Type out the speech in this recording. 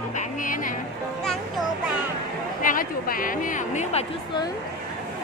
Các bạn nghe nè. Đang chùa Bà. Đang ở chùa Bà ha, miếu Bà Chúa Xứ.